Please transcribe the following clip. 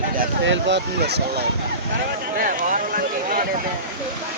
పేలిపోతుంది అసలు.